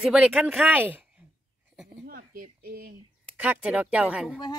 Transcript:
สิบ่ได้คันคาย ชอบเก็บเอง คักจะดอกเจ้าหั่น ถุงไว้ให